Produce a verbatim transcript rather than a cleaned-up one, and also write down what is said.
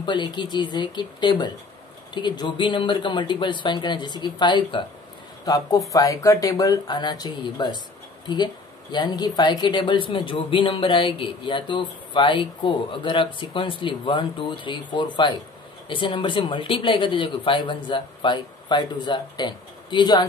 एक ही चीज है कि टेबल, ठीक है। जो भी नंबर का मल्टीपल्स फाइंड करना है, जैसे कि फाइव का, तो आपको फाइव का टेबल आना चाहिए बस, ठीक है। यानी कि फाइव के टेबल्स में जो भी नंबर आएंगे, या तो फाइव को अगर आप sequentially one two three four five ऐसे नंबर से मल्टीप्लाई करते जाओगे, फाइव वन जा five, five to जा टेन, तो ये जो।